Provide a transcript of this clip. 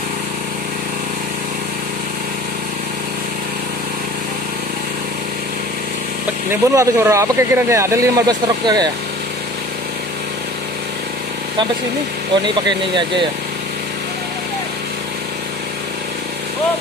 Nimbun habis berapa kira-kira nih? Ada 15 truk ya? Sampai sini? Oh, ini pakai ini aja ya.